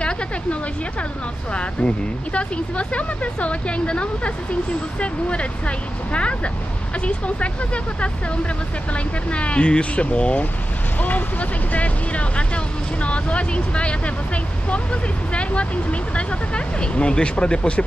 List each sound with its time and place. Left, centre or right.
1.5 s speech: left
11.0 s speech: left